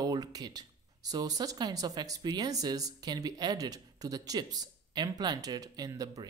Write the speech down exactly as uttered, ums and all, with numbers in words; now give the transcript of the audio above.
Kid. So such kinds of experiences can be added to the chips implanted in the brain.